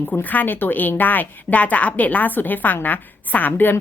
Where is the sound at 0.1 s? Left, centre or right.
Left.